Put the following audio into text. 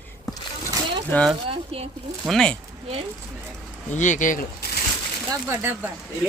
ఉన్నాయి ఇయ్యే కేకులు. డబ్బా డబ్బా.